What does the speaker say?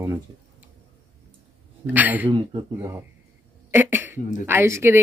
আয়ুষের মুখটা একটু দেখা। আয়ুষকে।